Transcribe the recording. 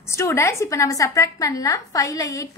Students, இப்போ நம்ம subtract பண்ணலாம். 5ல 8.